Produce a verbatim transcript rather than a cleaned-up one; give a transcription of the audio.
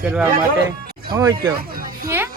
કરવા માટે. હું કયો? હે?